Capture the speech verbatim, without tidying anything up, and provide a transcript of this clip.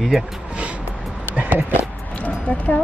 Guilla.